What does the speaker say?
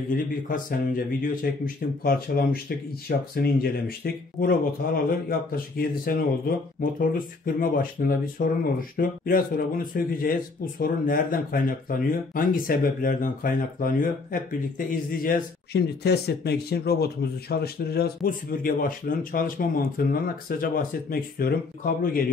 İlgili birkaç sene önce video çekmiştim, parçalamıştık, iç yapısını incelemiştik. Bu robotu alalı yaklaşık 7 sene oldu. Motorlu süpürme başlığında bir sorun oluştu. Biraz sonra bunu sökeceğiz. Bu sorun nereden kaynaklanıyor? Hangi sebeplerden kaynaklanıyor? Hep birlikte izleyeceğiz. Şimdi test etmek için robotumuzu çalıştıracağız. Bu süpürge başlığının çalışma mantığından da kısaca bahsetmek istiyorum. Kablo geliyor.